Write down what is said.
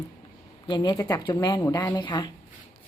อย่างนี้จะจับจุนแม่หนูได้ไหมคะ?